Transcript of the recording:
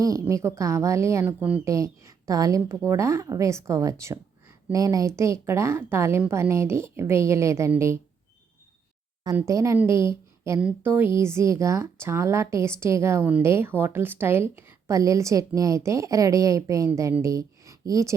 మీకు కావాలి అనుకుంటే తాలింపు కూడా వేసుకోవచ్చు. నేనైతే ఇక్కడ తాలింపు అనేది వేయలేదండి. అంతేనండి, ఎంతో ఈజీగా చాలా టేస్టీగా ఉండే హోటల్ స్టైల్ పల్లీల చట్నీ అయితే రెడీ అయిపోయిందండి. ఈ